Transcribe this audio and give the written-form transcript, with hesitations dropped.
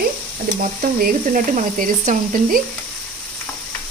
అది మొత్తం వేగుతున్నట్టు మనకు తెలుస్తూ ఉంటుంది.